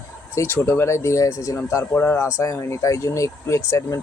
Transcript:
সেই ছোটোবেলায় দীঘা এসেছিলাম, তারপর আর আসাই হয়নি, তাই জন্য একটু এক্সাইটমেন্ট।